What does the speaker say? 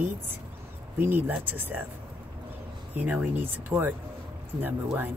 Needs? We need lots of stuff. You know, we need support, number one.